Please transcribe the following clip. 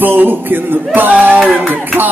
Folk in the bar, in the car.